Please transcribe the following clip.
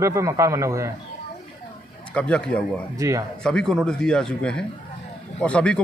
पे मकान बने हुए हैं, कब्जा किया हुआ है। जी हाँ। सभी को नोटिस दिए जा चुके हैं और सभी को।